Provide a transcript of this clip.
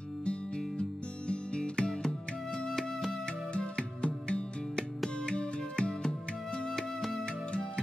(no speech)